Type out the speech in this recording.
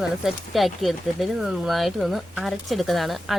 നല്ല സെറ്റാക്കി എടുത്തിട്ട് നന്നായിട്ട് ഒന്ന് അരച്ചെടുക്കുന്നതാണ്.